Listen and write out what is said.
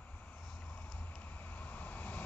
(no speech)